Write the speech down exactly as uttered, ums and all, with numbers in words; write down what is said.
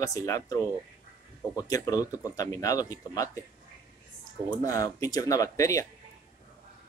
Cilantro o cualquier producto contaminado, jitomate, con una pinche una bacteria.